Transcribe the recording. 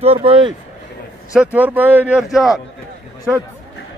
46 46 يا رجال. 6.